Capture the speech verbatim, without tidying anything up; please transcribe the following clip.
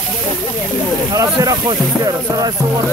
يلا سير اخوتي، سير سير يصور.